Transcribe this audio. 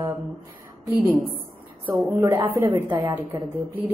Pleadings. So உங்களோட affidavit தயாரிக்கிறது,